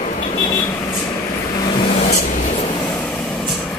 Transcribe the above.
(no speech)